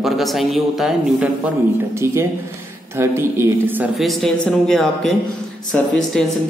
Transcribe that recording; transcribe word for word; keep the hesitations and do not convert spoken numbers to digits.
पर का साइन ये होता है न्यूटन पर मीटर, ठीक है। Thirty eight surface tension हो गया आपके, सरफेस टेंशन।